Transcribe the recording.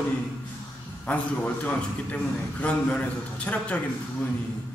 만수르가 월등하게 좋기 때문에 그런 면에서 더 체력적인 부분이.